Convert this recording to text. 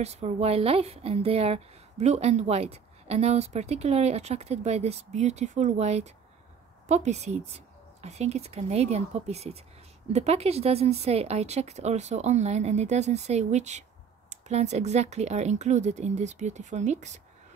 For wildlife, and they are blue and white. And I was particularly attracted by this beautiful white poppy seeds. I think it's Canadian poppy seeds. The package doesn't say, I checked also online, and it doesn't say which plants exactly are included in this beautiful mix.